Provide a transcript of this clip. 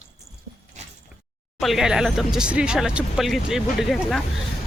चप्पल घ्यायला आला तर आमच्या श्रीशाला चप्पल घेतली, बूट घेतला.